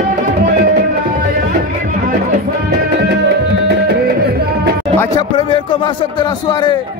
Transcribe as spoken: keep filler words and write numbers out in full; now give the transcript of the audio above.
Aca, premier combat choc de la soirée.